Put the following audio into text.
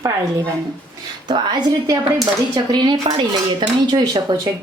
પાળી લેવાની. તો આ જ રીતે આપણે બધી ચકરીને પાડી લઈએ. તમે જોઈ શકો છો.